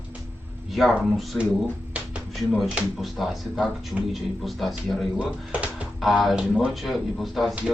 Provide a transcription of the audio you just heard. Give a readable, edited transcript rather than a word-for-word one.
Ярну силу в жіночій іпостасі, так, чоловіча іпостась Ярило, а жіноча іпостась.